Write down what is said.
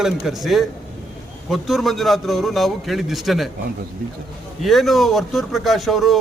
ಕರೆಸಿ ಕೊತ್ತೂರು ಮಂಜುನಾಥ್ರವರು ನಾವು ಕೇಳಿದ್ದಿಷ್ಟೇನೆ. ಏನು ವರ್ತೂರ್ ಪ್ರಕಾಶ್ ಅವರು.